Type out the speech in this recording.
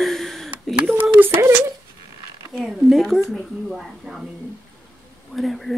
You the one who said it. Yeah, but that was to make you laugh, not me. Whatever.